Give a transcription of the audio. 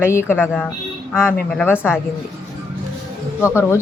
కలయికలుగా ఆమె మెలవసాగింది. ఒకరోజు.